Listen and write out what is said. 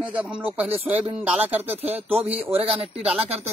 जब हम लोग पहले सोयाबीन डाला करते थे तो भी ओरेगान 80 डाला करते।